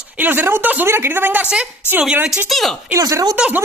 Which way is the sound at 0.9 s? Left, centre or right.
Right.